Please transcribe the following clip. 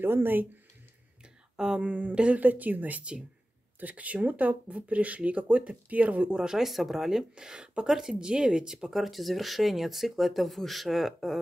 Определенной результативности. То есть к чему-то вы пришли, какой-то первый урожай собрали. По карте 9, по карте завершения цикла, это высшая.